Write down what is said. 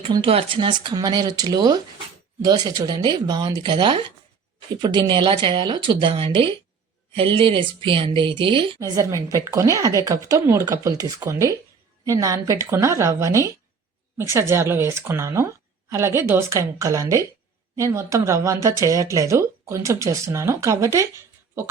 Welcome to Archana's కమ్మని రుచులు. దోశ చూడండి బాగుంది కదా. ఇప్పుడు దీన్ని ఎలా చేయాలో చూద్దామండి. హెల్దీ రెసిపీ అండి ఇది. మెజర్మెంట్ పెట్టుకొని అదే కప్పుతో 3 కప్పులు తీసుకోండి. నేను నానపెట్టుకున్న రవ్వని మిక్సర్ జార్లో వేసుకున్నాను. అలాగే దోసకాయ ముక్కలండి. నేను మొత్తం రవ్వ అంతా చేయట్లేదు, కొంచెం చేస్తున్నాను కాబట్టి. ఒక